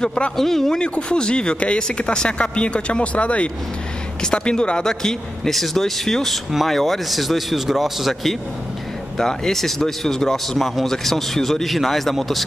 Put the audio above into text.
Para um único fusível, que é esse que está sem a capinha que eu tinha mostrado aí, que está pendurado aqui nesses dois fios maiores, esses dois fios grossos aqui, tá? Esses dois fios grossos marrons aqui são os fios originais da motocicleta.